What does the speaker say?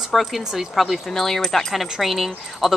Broken, so he's probably familiar with that kind of training, although